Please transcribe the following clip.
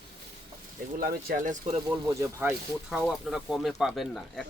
এগুলো আমি চ্যালেঞ্জ করে বলবো যে ভাই কোথাও আপনারা কমে পাবেন না।